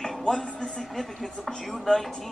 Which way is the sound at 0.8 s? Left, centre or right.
Centre.